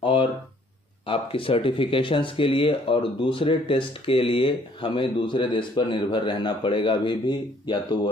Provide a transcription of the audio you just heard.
और आपकी सर्टिफिकेशंस के लिए और दूसरे टेस्ट के लिए हमें दूसरे देश पर निर्भर रहना पड़ेगा अभी भी, या तो वो।